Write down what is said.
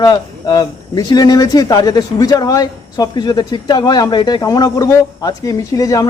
মিছিলে নেমেছি, তার যাতে সুবিচার হয়, সব কিছু যাতে ঠিকঠাক হয়, আমরা এটাই কামনা করব। আজকে মিছিলে যে আমরা